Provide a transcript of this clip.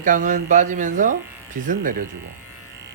깡은 빠지면서 빗은 내려주고.